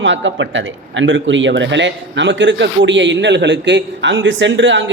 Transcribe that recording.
ஆக்கப்பட்டது. அன்பிற்குரியவர்களே, நமக்கு இருக்கக்கூடிய இன்னல்களுக்கு அங்கு சென்று அங்கு